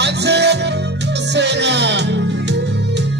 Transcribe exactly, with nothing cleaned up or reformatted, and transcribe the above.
An·senga.